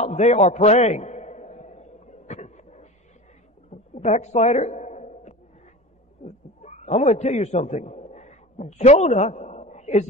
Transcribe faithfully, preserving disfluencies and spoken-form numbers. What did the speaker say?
They are praying. Backslider, I'm going to tell you something. Jonah is